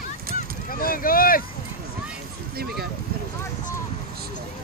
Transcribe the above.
Come on, guys! There we go.